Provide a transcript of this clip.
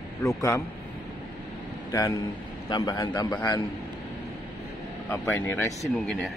logam dan tambahan-tambahan apa ini, resin mungkin ya.